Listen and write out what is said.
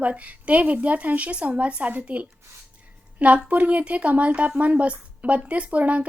ते विद्यार्थ्यांशी संवाद साधतील. नागपूर येथे कमाल तापमान 32.